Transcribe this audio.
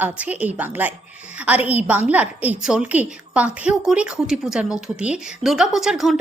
আছে এই বাংলায়। আর এই বাংলার এই চলকে পাথেয় করে খুঁটি পূজার মধ্য দিয়ে দুর্গাপূজার ঘণ্টা।